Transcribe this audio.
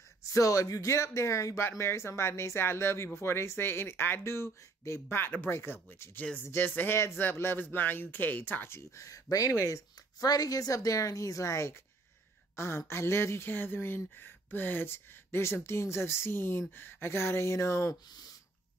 So if you get up there and you about to marry somebody and they say, I love you, before they say any, I do, they about to break up with you. Just a heads up, Love is Blind UK taught you. But anyways, Freddie gets up there and he's like, I love you, Catherine, but there's some things I've seen. I gotta, you know,